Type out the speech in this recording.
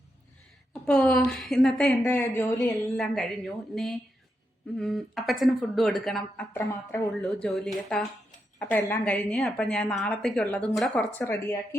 അപ്പോൾ ഇന്നത്തെ എന്റെ ജോലിയെല്ലാം കഴിഞ്ഞു. ഇനി അപ്പച്ചന് ഫുഡ് കൊടുക്കണം, അത്ര മാത്രമേ ഉള്ളൂ ജോലി കേട്ടോ. അപ്പോൾ എല്ലാം കഴിഞ്ഞ് അപ്പം ഞാൻ നാളത്തേക്കുള്ളതും കൂടെ കുറച്ച് റെഡിയാക്കി.